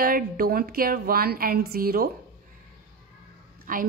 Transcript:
Don't care 1 and 0. I